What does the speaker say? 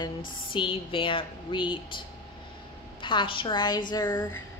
C. Van Riet pasteurizer.